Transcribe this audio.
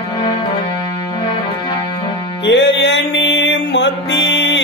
એ એની મતી.